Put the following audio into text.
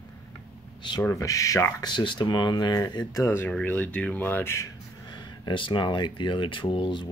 Sort of a shock system on there. It doesn't really do much. It's not like the other tools.